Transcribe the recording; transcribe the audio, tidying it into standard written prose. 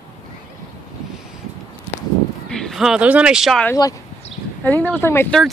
Oh, that was a nice shot. I think that was like my third.